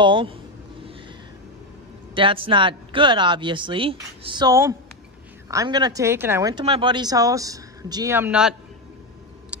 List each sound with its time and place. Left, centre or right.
0.0 s speech: centre
2.1 s speech: centre
9.5 s a sound: centre